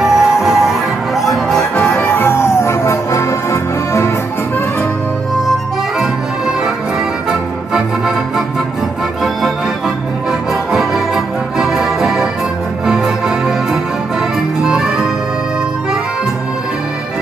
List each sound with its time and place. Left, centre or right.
0.0 s music: centre
2.0 s music: left
5.9 s accordion: centre
10.5 s music: centre